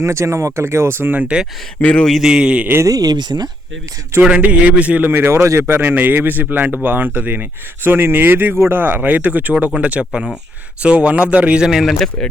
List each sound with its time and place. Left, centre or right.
0.0 s speech: right
1.3 s a man's voice: right
1.8 s speech: left
2.2 s a man's voice: centre
3.3 s speech: right
4.2 s a man's voice: right
5.0 s speech: right
5.3 s speech: right
9.0 s a man's voice: right
11.6 s speech: centre
11.9 s speech: centre